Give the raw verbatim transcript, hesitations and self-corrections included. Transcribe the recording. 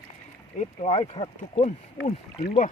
เอ็ดหลายคักทุกคนอุ่นเห็นบ่